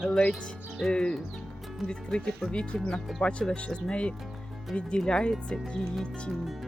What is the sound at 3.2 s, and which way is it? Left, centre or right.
Speech, left.